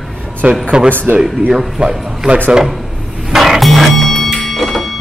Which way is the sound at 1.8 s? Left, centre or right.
Centre.